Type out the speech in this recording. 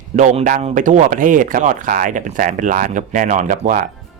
โด่งดังไปทั่วประเทศครับยอดขายเนี่ยเป็นแสนเป็นล้านครับแน่นอนครับว่า